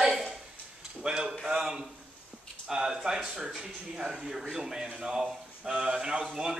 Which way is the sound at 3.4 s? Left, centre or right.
Centre.